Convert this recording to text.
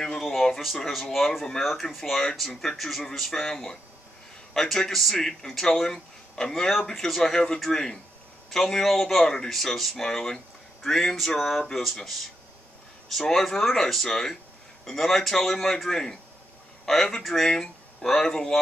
Little office that has a lot of American flags and pictures of his family. I take a seat and tell him I'm there because I have a dream. "Tell me all about it," he says, smiling. "Dreams are our business." "So I've heard," I say, and then I tell him my dream. I have a dream where I have a